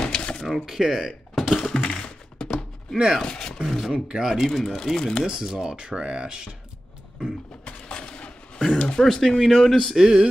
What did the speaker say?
Okay. Now, oh god, even this is all trashed. First thing we notice is